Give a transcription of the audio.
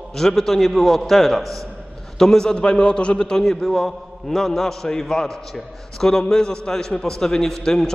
żeby to nie było teraz, to my zadbajmy o to, żeby to nie było na naszej warcie. Skoro my zostaliśmy postawieni w tym